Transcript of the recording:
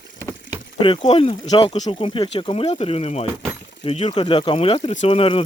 Прикольно. Жалко, що в комплекті акумуляторів немає. І дірка для акумуляторів, це, мабуть,